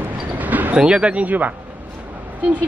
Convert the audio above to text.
等一下再进去吧。进去。